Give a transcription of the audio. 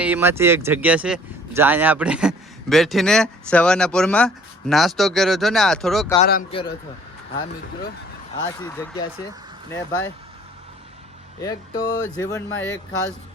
એમાંથી એક જગ્યા છે જ્યાં અહીંયા આપણે બેઠીને સવારના પોરમાં નાસ્તો કર્યો હતો ને આ થોડોક આરામ કર્યો હતો. હા મિત્રો, આ છે જગ્યા છે ને ભાઈ, એક તો જીવનમાં એક ખાસ.